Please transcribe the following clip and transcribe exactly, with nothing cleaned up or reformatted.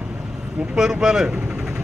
ముప్పై రూపాయలే.